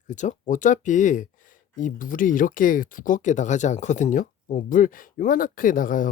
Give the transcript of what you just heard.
그죠? 어차피 이 물이 이렇게 두껍게 나가지 않거든요. 물 요만하게 나가요.